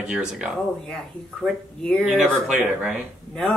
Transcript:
Years ago. Oh, yeah, he quit years You never played it, right? No.